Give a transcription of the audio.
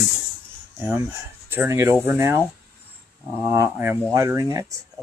I'm turning it over now. I am watering it.